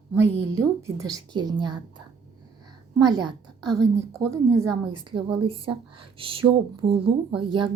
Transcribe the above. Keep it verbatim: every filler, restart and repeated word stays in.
Мої любі дошкільнята. Малята, а ви ніколи не замислювалися, що б було, якби